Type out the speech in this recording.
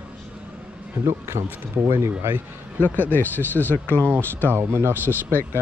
It looked comfortable anyway. Look at this. This is a glass dome, and I suspect